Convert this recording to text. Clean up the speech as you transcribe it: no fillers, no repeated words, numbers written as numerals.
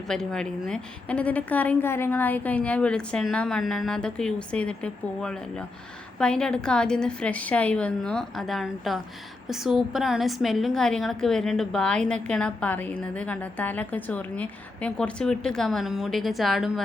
പരിപാടിയിൽ നിന്ന്. കാരണം ഇതിന്റെ കറിയും കാര്യങ്ങളായി കഴിഞ്ഞാൽ വെളിച്ചെണ്ണ, മണ്ണെണ്ണ അതൊക്കെ യൂസ് ചെയ്തിട്ട് പോവുള്ളല്ലോ. അപ്പോൾ അതിന്റെ അടുക്ക് ആദ്യം ഒന്ന് ഫ്രഷായി വന്നു, അതാണ് കേട്ടോ. അപ്പോൾ സൂപ്പറാണ്, സ്മെല്ലും കാര്യങ്ങളൊക്കെ വരുന്നുണ്ട്. ബായ് എന്നൊക്കെയാണ് പറയുന്നത്. കണ്ടോ, തലയൊക്കെ ചൊറിഞ്ഞ്. അപ്പോൾ ഞാൻ കുറച്ച് വിട്ടുനിൽക്കാൻ പറഞ്ഞു, മുടിയൊക്കെ ചാടും.